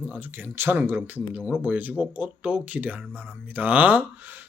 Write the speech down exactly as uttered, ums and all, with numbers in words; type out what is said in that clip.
아주 괜찮은 그런 품종으로 보여지고 꽃도 기대할 만합니다.